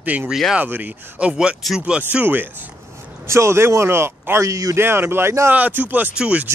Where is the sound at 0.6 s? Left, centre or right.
Right.